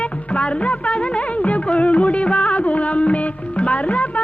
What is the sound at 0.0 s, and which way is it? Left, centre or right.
Music of bollywood, left.